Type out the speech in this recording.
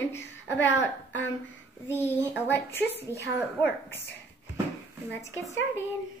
About the electricity, how it works. Let's get started.